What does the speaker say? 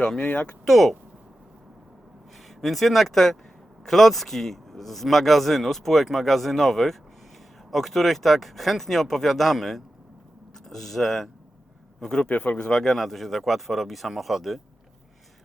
Jak tu. Więc jednak te klocki z magazynu, z półek magazynowych, o których tak chętnie opowiadamy, że w grupie Volkswagena to się tak łatwo robi samochody,